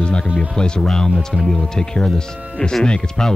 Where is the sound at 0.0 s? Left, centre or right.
Left.